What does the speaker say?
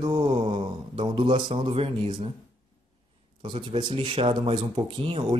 Da ondulação do verniz, né? Então se eu tivesse lixado mais um pouquinho, ou